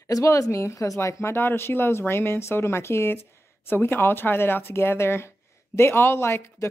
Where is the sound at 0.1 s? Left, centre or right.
Left.